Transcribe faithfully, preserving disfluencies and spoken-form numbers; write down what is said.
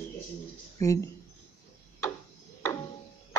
Vedi?